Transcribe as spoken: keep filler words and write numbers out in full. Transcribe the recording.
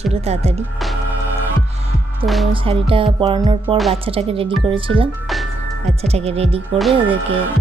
তাড়াতাড়ি। তো শাড়িটা পরানোর পর বাচ্চাটাকে রেডি করেছিলাম। বাচ্চাটাকে রেডি করে ওদেরকে।